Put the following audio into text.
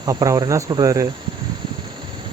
அப்புறம் அவர் என்ன சொல்கிறாரு?